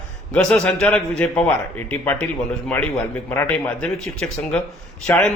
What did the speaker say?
गस संचालक Vijay Pawar, AT Patil, Manoj Mali, Valmik Marathe, माध्यमिक शिक्षक संघ शाळे.